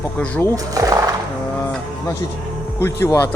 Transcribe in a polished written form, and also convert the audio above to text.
Покажу. Значить, культиватор.